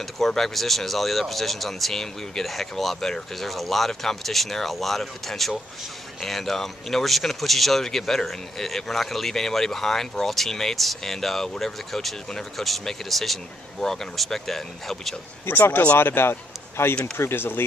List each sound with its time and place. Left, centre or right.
0.0 s speech: centre
15.4 s speech: left
16.0 s a man's voice: left